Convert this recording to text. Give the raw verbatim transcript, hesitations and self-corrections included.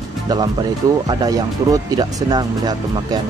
Dalam pada itu, ada yang turut tidak senang melihat pemakaian.